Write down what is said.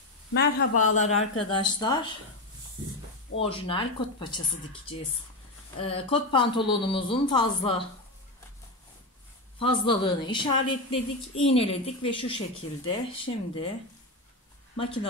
Merhabalar arkadaşlar. Orijinal kot paçası dikeceğiz. Kot pantolonumuzun fazlalığını işaretledik, iğneledik ve şu şekilde şimdi makine.